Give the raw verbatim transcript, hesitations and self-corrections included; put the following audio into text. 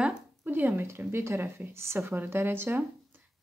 Bu diametrin bir tərəfi sıfır dərəcə,